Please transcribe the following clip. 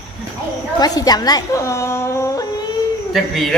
ว่าสิจำได้ โอ้ย จักปี